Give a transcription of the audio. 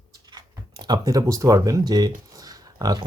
আপনি এটা বুঝতে পারবেন যে।